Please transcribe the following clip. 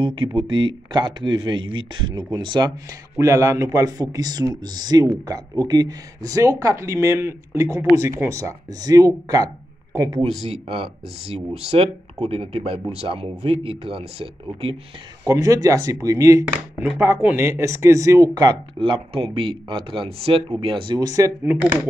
Ki pote 88, nou konn sa. Koulye a la, nou pral fokis sou 04, ok. 04 li menm, li konpoze konsa. 04 konpoze an 07, kote nou te bay boul sa move, e 37, ok. Kòm jodi a se premye, nou pa konnen èske 04 l ap tonbe an 37 oubyen an 07, nou poko.